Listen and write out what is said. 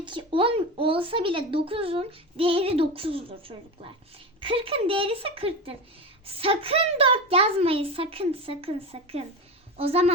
10 olsa bile 9'un değeri 9'dur çocuklar. 40'ın değeri ise 40'tır. Sakın 4 yazmayın. Sakın sakın sakın. O zaman.